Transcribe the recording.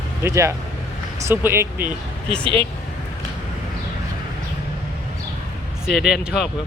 หรือจะ Super X ดี PCX เสียแดนชอบครับ